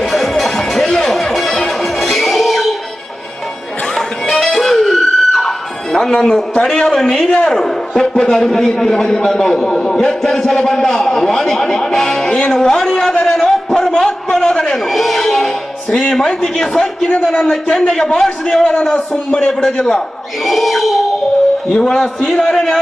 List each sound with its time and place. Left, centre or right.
0.0 s music: centre
3.9 s music: centre
6.6 s a man's voice: centre
14.8 s a man's voice: centre
20.4 s a sound: centre
21.7 s a man's voice: centre